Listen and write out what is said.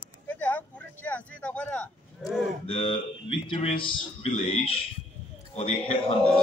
The victorious village or the headhunters.